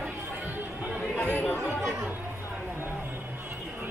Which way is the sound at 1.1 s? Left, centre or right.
Left.